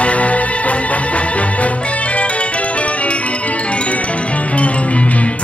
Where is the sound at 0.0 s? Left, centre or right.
Left.